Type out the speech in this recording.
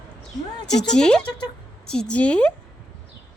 Cici? Cici?